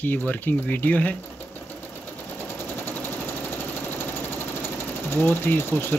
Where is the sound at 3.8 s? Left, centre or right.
Left.